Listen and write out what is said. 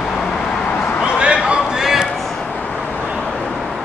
Hold it, hold it.